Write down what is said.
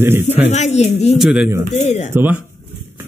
这里，快把眼睛就等你了。对了，走吧。